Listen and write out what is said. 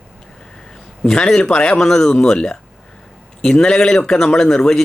ഞാനിതിൽ പറയാൻ വന്നതൊന്നുമല്ല. ഇന്നലകളിലൊക്കെ നമ്മൾ നിർവചിച്ച.